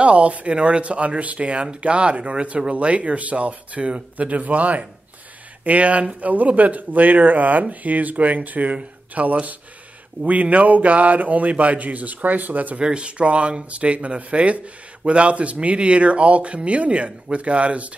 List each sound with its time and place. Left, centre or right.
0.0 s speech: right
12.8 s speech: right